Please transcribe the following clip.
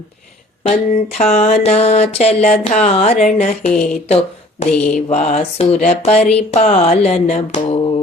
मन्थानाचलधारणहेतो देवासुरपरिपालन भो।